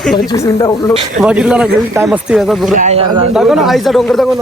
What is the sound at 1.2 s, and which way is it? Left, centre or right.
Speech, centre.